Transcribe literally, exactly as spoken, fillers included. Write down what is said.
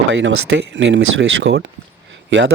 Hi, నమస్తే. నేను మీ సురేష్ గౌడ్. యాదా.